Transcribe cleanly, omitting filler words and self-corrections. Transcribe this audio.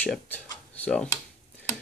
Shipped. So.